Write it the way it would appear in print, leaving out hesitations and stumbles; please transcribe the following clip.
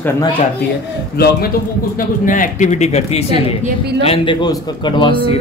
करना चाहती है ब्लॉग में, तो वो कुछ ना कुछ नया एक्टिविटी करती है, इसीलिए। ये P low. And देखो उसका कड़वा।